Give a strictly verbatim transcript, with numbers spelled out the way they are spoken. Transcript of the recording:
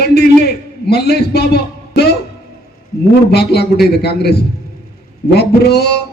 ಇಲ್ಲಿ ಮಲ್ಲೇಶ್ ಬಾಬು ಮೂರು ಬಾಕ್ಲಾಗ್ಬಿಟ್ಟಿದೆ ಕಾಂಗ್ರೆಸ್. ಒಬ್ರು.